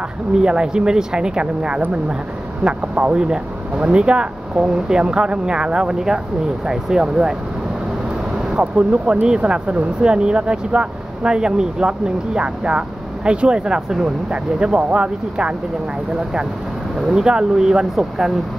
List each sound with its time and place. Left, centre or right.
0.4 s speech: centre
8.4 s speech: centre
17.1 s speech: centre